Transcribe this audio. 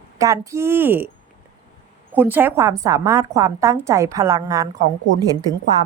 การที่ คุณใช้ความสามารถความตั้งใจพลังงานของคุณเห็นถึงความ